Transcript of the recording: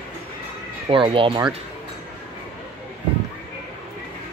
Or a Walmart.